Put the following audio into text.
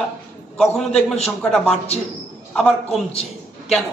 কখনো দেখবেন সংখ্যাটা বাড়ছে, আবার কমছে, কেন?